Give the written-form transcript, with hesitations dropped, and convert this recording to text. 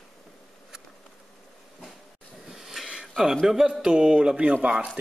Allora, abbiamo aperto la prima parte.